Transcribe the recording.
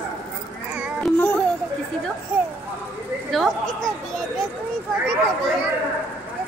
मम्मा को किसी दो दो। कर दिया, देखो ये कर दिया।